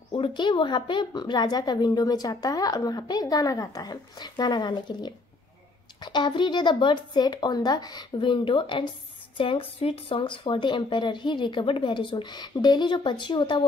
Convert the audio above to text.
उड़ के वहाँ पे राजा का विंडो में जाता है और वहाँ पे गाना गाता है, गाना गाने के लिए। Every day the bird sat on the window and sang sweet songs for the emperor. He recovered very soon. Daily जो पक्षी होता है वो।